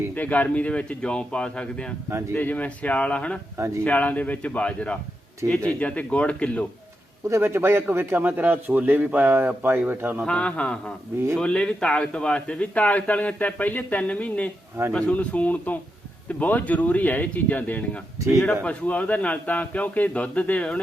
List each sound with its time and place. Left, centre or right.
0.1 s a man's voice: left
5.4 s speech: right
5.8 s a man's voice: centre
7.3 s a man's voice: right
10.2 s a man's voice: centre